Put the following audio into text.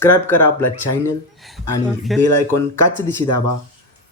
Subscribe करा आपला channel आणि बेल आयकॉन काच दिशी दाबा.